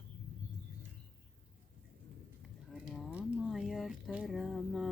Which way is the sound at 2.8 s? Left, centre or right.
Centre.